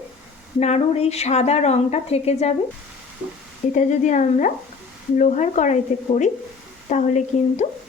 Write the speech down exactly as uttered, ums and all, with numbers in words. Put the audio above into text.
নাড়ুর এই সাদা রঙটা থেকে যাবে। এটা যদি আমরা লোহার কড়াইতে করি তাহলে কিন্তু।